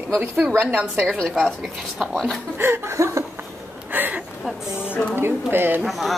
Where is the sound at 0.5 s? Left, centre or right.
Right.